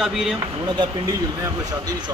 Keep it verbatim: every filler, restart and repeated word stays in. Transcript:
P रहे हो? हून अग्गें पिंडी जुलने आं, कोई शादी।